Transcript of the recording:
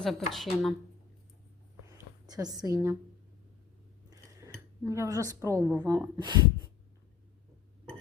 Запечена. Ця синя. Ну, я вже спробувала.